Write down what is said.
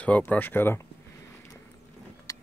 Felt brush cutter.